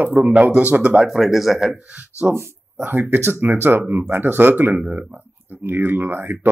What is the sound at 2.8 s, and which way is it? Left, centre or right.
Speech, right.